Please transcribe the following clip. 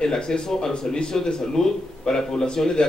El acceso a los servicios de salud para poblaciones de